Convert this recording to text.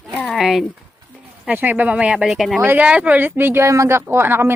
Yan. Tapos yung iba mamaya balikan namin. Okay guys, for this video ay magkakuha na kami.